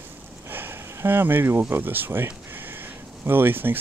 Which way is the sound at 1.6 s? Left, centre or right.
Right.